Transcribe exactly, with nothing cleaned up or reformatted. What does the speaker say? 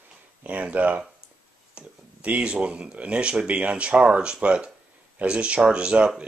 And uh, these will initially be uncharged, but as this charges up,